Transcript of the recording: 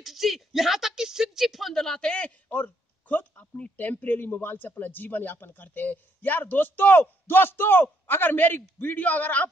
6G, यहाँ तक कि 6G phone दिलाते हैं और खुद अपनी टेम्परेरी मोबाइल से अपना जीवन यापन करते हैं। यार दोस्तों, अगर मेरी वीडियो अगर आप।